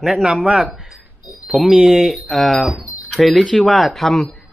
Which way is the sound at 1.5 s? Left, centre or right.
Centre.